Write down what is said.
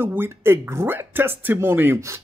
With a great testimony.